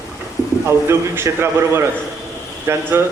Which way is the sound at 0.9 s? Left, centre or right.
Right.